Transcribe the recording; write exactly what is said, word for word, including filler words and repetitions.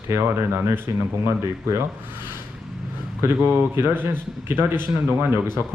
대화를 나눌 수 있는 공간도 있고요. 그리고 기다리시, 기다리시는 동안 여기서.